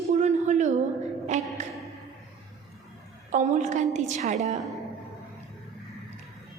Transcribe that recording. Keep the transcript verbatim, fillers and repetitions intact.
পূরণ হলো এক অমলকান্তি ছাড়া।